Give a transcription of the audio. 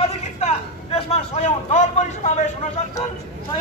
अधिकृतता, त्यसमा सयौं दल पनि समावेश हुन सक्छन्।